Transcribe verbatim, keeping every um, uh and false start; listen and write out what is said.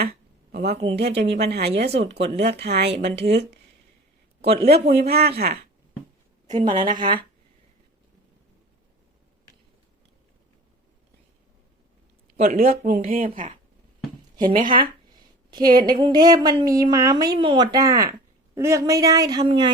เพราะว่ากรุงเทพจะมีปัญหาเยอะสุดกดเลือกไทยบันทึก กดเลือกภูมิภาคค่ะ ขึ้นมาแล้วนะคะ กดเลือกกรุงเทพค่ะ เห็นไหมคะ เขตในกรุงเทพมันมีมาไม่หมดอ่ะ เลือกไม่ได้ทำไง